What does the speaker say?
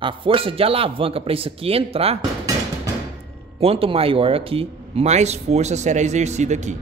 A força de alavanca para isso aqui entrar, quanto maior aqui, mais força será exercida aqui.